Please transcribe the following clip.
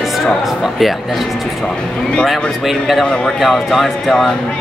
It's strong as fuck. Yeah. Like, that's just too strong. But right now we're just waiting. We got done with our workouts. Don's done.